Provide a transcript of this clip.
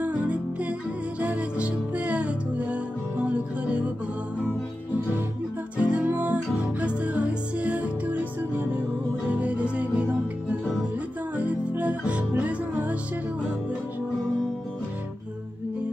En été, j'avais échappé à la douleur dans le creux de vos bras. Une partie de moi restera ici avec tous les souvenirs de vous. J'avais des aiguilles dans le cœur, le temps et les fleurs me les ont arrachés jour après jour. Revenir.